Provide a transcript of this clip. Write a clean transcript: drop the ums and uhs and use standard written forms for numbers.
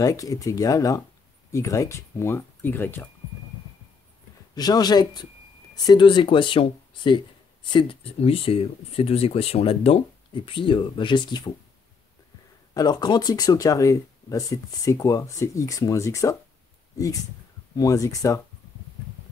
Est égal à Y moins YA. J'injecte ces deux équations, ces deux équations là-dedans, et puis j'ai ce qu'il faut. Alors, grand X au carré, c'est quoi? C'est x moins xa. X moins xa.